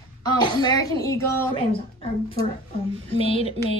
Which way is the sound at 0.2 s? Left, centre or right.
Centre.